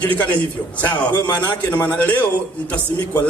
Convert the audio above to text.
Julikane hivyo. Sawa. Kwa hiyo maana yake na maana leo nitasimikwa.